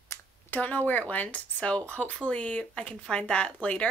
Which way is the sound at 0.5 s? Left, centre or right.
Left.